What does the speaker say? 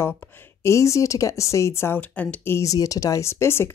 Easier to get the seeds out and easier to dice. Basically,